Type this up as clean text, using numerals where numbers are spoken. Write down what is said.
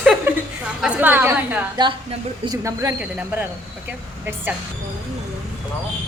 Number കാണിക്കല്ലേ, number ആണ്. Okay, let's start.